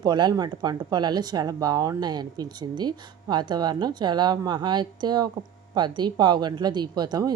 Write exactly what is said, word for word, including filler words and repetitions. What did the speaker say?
పొలాలు మాట పంట పొలాలు చాలా బాగున్నాయి అనిపించింది. వాతావరణం చాలా మహా అయితే ఒక పది పావు గంటలో దిగిపోతాము.